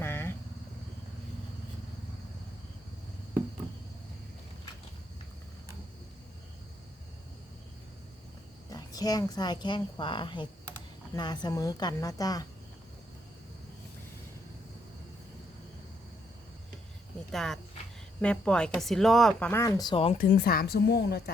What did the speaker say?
นา จ้ะแข้งซ้ายแข้งขวาให้ หนาเสมอกันนะจ้า นี่จ้า แม่ปล่อยกะสิรอประมาณ2 ถึง 3 ชั่วโมงเนาะจ้ะ